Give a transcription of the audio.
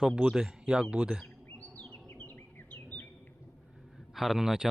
Що буде, як буде. Гарно натягнув.